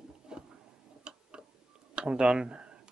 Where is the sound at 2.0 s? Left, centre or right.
Right.